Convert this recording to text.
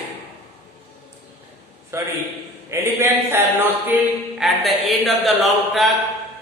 Sorry, elephants have nostril at the end of the long trunk.